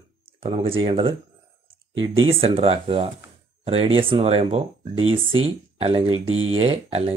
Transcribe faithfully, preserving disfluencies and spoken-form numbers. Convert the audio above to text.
അപ്പോൾ നമുക്ക് ചെയ്യേണ്ടത് ഈ ഡി സെൻറ്റർ ആക്കുക. റേഡിയസ് എന്ന് പറയുമ്പോൾ ഡി സി അല്ലെങ്കിൽ ഡി എ അല്ലെങ്കിൽ.